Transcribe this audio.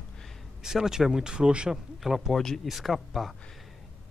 E se ela estiver muito frouxa, ela pode escapar.